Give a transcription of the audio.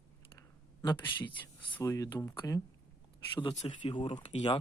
Напишіть свою думкою щодо цих фігурок, як.